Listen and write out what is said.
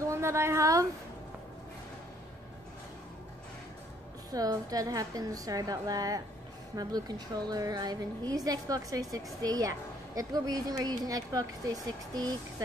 One that I have. So if that happens, sorry about that. My blue controller, I haven't used Xbox 360. Yeah, that's what we're using. We're using Xbox 360 because